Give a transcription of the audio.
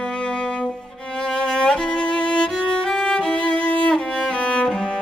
(no speech)